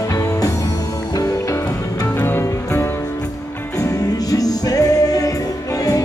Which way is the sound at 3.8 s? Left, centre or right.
Left.